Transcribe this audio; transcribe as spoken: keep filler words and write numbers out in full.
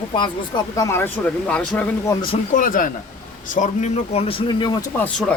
পাঁচ গজ কাপড় দাম আড়াইশো টাকা, কিন্তু আড়াইশো টাকা কিন্তু কন্ডিশন করা যায় না। সর্বনিম্ন কন্ডিশনের নিয়ম হচ্ছে পাঁচশো টাকা।